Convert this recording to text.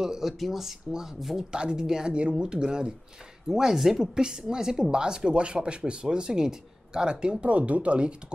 Eu tinha uma vontade de ganhar dinheiro muito grande. E um exemplo básico que eu gosto de falar para as pessoas é o seguinte: cara, tem um produto ali que tu